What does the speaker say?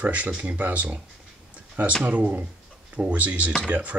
Fresh looking basil. Now, it's not always easy to get fresh.